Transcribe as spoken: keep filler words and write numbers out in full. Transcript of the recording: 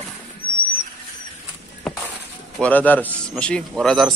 وراه درس، ماشي، وراه درس.